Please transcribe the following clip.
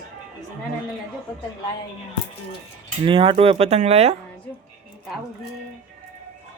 પછી નાના નાના જો પતંગ લાયા એના હાટુ. ની હાટુ એ પતંગ લાયા. હા, જો એક આવું હે.